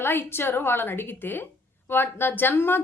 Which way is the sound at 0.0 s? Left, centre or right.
Left.